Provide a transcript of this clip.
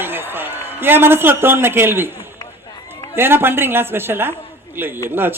என் மனசுல தோணுன கேள்வி, ஏன்னா பண்றீங்களா ஸ்பெஷலா? இல்ல, என்ன.